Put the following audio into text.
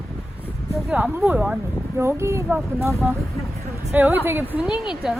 여기 안 보여, 아니. 여기가 그나마. 야, 여기 되게 분위기 있잖아.